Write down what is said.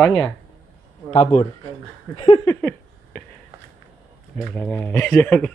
Orangnya kabur. Orang ajar.